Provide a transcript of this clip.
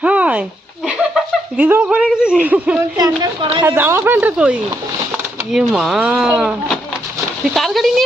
হ্যাঁ, দিদা পরে গেছিস। আর জামা প্যান্টটা কই? ইয়ে মা, তুই কার গাড়ি নিয়ে?